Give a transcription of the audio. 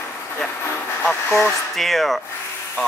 Yeah, of course there.